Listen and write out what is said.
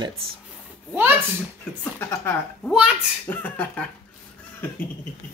Minutes. What? What?